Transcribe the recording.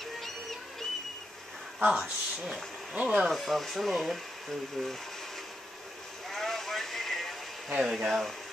Oh shit. Hang on, folks. Let me... Here we go.